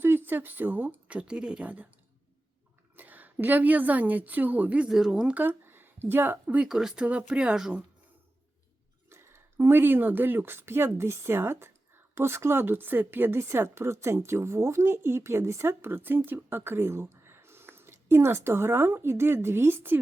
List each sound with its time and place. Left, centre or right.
0.0 s speech: right
2.9 s a woman's voice: right
4.9 s speech: centre
5.3 s speech: right
6.7 s speech: centre
9.0 s speech: right